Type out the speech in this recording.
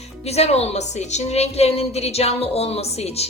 Güzel olması için, renklerinin diri canlı olması için.